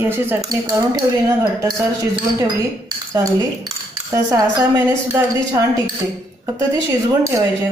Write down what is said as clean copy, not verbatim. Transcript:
अशी चटणी करून ठेवली ना, घट्टसर शिजवून ठेवली चांगली, तर 6-6 महिने सुद्धा अगदी छान टिकते. फक्त ती शिजवून ठेवायची.